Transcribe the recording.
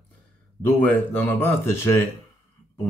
dove da una parte c'è